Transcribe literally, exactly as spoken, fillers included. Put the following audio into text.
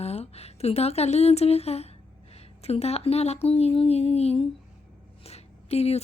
ถุงเท้ากันลื่นใช่ไหมคะ ถุงเท้าน่ารักงุ้งงิ้งงุ้งงิ้งงุ้งงิ้ง รีวิว